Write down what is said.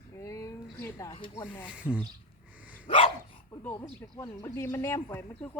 เอ้ยคือหนาคือคนแน่ บางโดมันสิเป็นคนบางทีมันแนมข่อยมันคือคน